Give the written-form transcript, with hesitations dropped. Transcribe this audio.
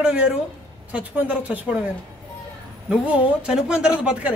వేరు, చచ్చిపోయిన తర్వాత చచ్చిపోవడం వేరు. నువ్వు చనిపోయిన తర్వాత బతకాలి.